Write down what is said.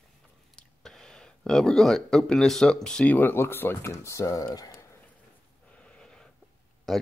We're going to open this up and see what it looks like inside. I